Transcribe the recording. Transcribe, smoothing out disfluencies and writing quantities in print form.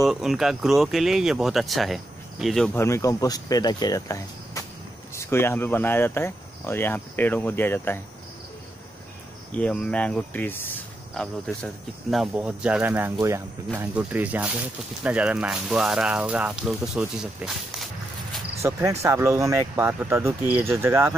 तो उनका ग्रो के लिए ये बहुत अच्छा है। ये जो वर्मी कंपोस्ट पैदा किया जाता है, इसको यहाँ पे बनाया जाता है और यहाँ पे पेड़ों को दिया जाता है। ये मैंगो ट्रीज आप लोग देख सकते हैं कितना बहुत ज़्यादा मैंगो यहाँ पे, मैंगो ट्रीज यहाँ पे है, तो कितना ज़्यादा मैंगो आ रहा होगा आप लोग तो सोच ही सकते हैं। सो फ्रेंड्स, आप लोगों को मैं एक बात बता दूं कि ये जो जगह आप